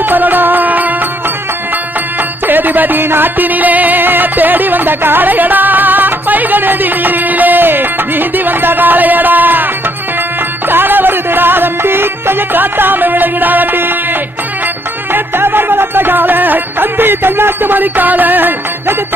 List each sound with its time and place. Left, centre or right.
0.0 s music: right
2.4 s music: right
10.7 s music: right
15.1 s music: right